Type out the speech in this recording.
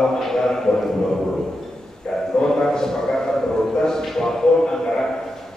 Anggaran 2020 dan nota kesepakatan prioritas plafon anggaran.